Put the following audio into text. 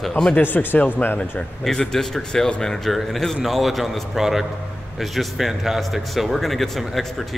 I'm a district sales manager. He's a district sales manager, and his knowledge on this product is just fantastic. So we're gonna get some expertise.